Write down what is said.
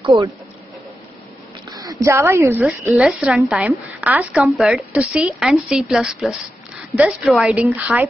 Code. Java uses less runtime as compared to C and C++, thus providing high